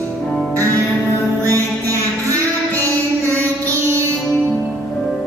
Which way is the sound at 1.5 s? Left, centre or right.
Right.